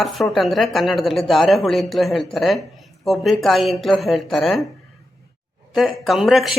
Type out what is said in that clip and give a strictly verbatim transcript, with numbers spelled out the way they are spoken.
Fruit ಅಂದರೆ ಕನ್ನಡದಲ್ಲಿ ಧಾರೆ ಹುಳಿ ಅಂತಲೂ ಹೇಳ್ತಾರೆ, ಕೊಬ್ಬರಿಕಾಯಿ ಅಂತಲೂ ಹೇಳ್ತಾರೆ. ಮತ್ತು ಕಮ್ರಕ್ಷಿ.